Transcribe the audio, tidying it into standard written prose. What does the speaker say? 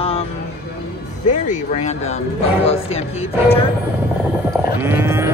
Very random Buffalo Stampede feature.